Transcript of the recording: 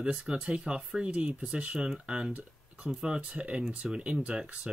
This is going to take our 3D position and convert it into an index, so